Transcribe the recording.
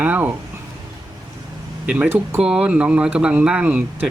ว เห็นไหมทุกคนน้องน้อยกำลังนั่งจะ